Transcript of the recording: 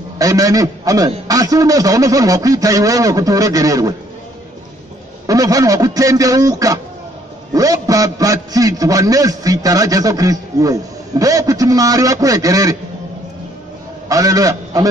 Amen. Amen. Asi une zvaunofanirwa kuita iwewe kuti uregererwe. Unofanirwa kutendeuka wobhabhatidzwa nezita raJesu Kristu. Ndokuti Mwari vakuregerere. Haleluya. Amen.